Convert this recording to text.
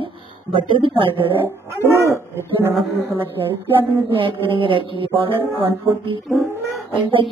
Butter भी salted है तो इसमें नमक समझ के। इसके बाद हम इसमें ऐड करेंगे red chilli powder 1/4 teaspoon।